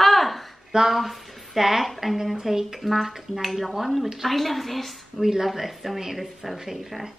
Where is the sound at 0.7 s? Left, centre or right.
Centre.